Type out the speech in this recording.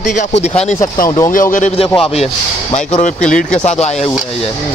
ठीक है, आपको दिखा नहीं सकता हूँ। डोंगे वगैरह भी देखो आप, ये माइक्रोवेव के लीड के साथ आए हुए हैं ये।